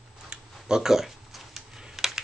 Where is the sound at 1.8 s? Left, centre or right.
Centre.